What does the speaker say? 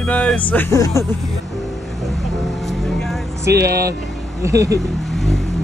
Nice. See ya.